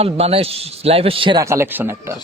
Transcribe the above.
মানে লাইফের সেরা কালেকশন একটা।